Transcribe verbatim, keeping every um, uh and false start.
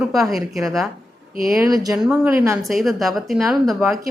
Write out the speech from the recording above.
இருக்கிறதா? ஏழு ஜென்மங்களில் நான் செய்த தவத்தினால் இந்த பாக்கியம்.